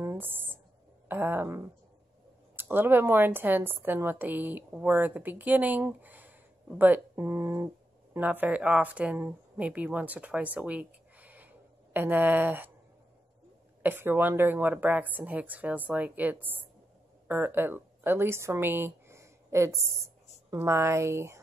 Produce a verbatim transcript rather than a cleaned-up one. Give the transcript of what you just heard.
Um, a little bit more intense than what they were at the beginning, but n- not very often, maybe once or twice a week. And uh, if you're wondering what a Braxton Hicks feels like, it's, or at, at least for me, it's my